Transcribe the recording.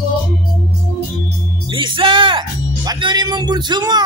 Lisa, panoorin mo ang bunso mo.